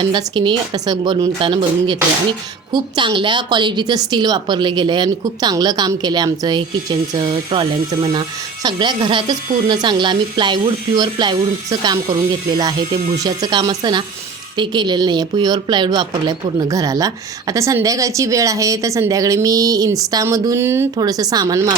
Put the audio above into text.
अंदाज की नाही तसं बनवताना बनवून घेतलं आहे आणि खूप चांगल्या क्वालिटीचं स्टील वापरलं गेलं आहे आणि खूप चांगलं काम केलं आहे आमचं हे किचनचं, ट्रॉल्यांचं म्हणा, सगळ्या घरातच पूर्ण चांगलं. आम्ही प्लायवूड, प्युअर प्लायवूडचं काम करून घेतलेलं आहे. ते भुशाचं काम असतं ना, ते केलेलं नाही आहे. प्युअर प्लायवूड वापरलं आहे पूर्ण घराला. आता संध्याकाळची वेळ आहे, तर संध्याकाळी मी इन्स्टामधून थोडंसं सामान.